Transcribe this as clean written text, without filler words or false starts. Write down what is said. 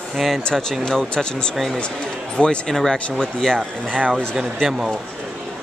Hand touching, no touching the screen, is voice interaction with the app and how he's going to demo.